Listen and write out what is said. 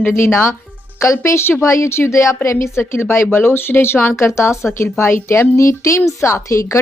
મંડળીના કલ્પેશભાઈએ જીવદયા પ્રેમી શકીલભાઈ બલોચને જાણ કરતા શકીલભાઈ તેમની ટીમ સાથે.